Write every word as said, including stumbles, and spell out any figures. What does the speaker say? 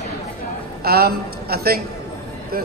Um, I think.